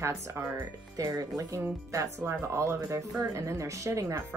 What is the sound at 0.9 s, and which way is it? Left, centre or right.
Speech, right.